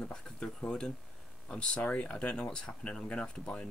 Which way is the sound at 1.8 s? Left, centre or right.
Left.